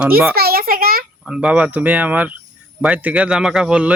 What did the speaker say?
Display গেছে গা। বাবা তুমি আমার বাড়ি থেকে জামা কাপড়।